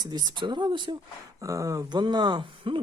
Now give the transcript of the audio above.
250 градусів. Вона, ну,